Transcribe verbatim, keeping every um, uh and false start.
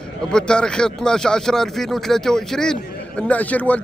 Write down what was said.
بتاريخ اثناش عشرة ألفين وثلاثة وعشرين النعشه الوالد.